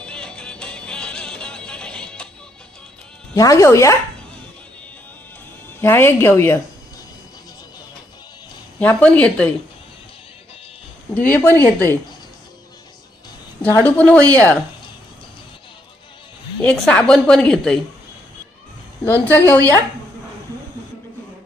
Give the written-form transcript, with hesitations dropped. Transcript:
ह्या घेऊया, ह्या एक घेऊया. ह्या पण घेतय, दिवे पण घेतय, झाडू पण होईया, एक साबण पण घेतय. लोणचं घेऊया.